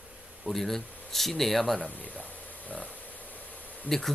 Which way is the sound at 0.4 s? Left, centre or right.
Centre.